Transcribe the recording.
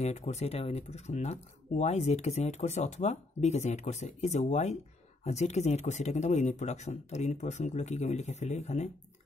Generate করছে, এটা unit production না। ওয়াই জেডকে জেনারেট করছে অথবা বিকে জেনারেট করছে। এই যে ওয়াই জেডকে জেনারেট করছে, এটা কিন্তু আমার ইউনিট প্রোডাকশন। তার ইউনিট প্রোডাকশনগুলো কী আমি লিখে ফেলি এখানে।